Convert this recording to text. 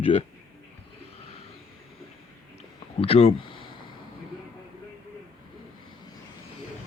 Hocam.